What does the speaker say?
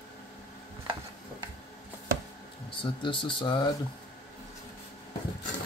I'll set this aside.